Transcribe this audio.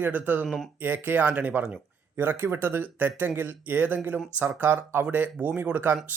എടുത്തതെന്നും AK Antony പറഞ്ഞു. ഇറക്കിവിട്ടത് തെറ്റെങ്കിൽ ഏതെങ്കിലും സർക്കാർ അവിടെ ഭൂമി കൊടുക്കാൻ.